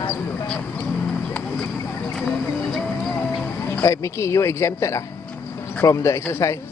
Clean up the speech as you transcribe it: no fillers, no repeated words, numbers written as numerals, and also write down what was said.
Hey, Mickey, you exempted from the exercise.